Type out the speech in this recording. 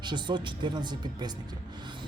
614 підписників.